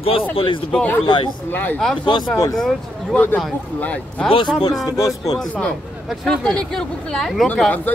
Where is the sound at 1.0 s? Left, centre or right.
Left.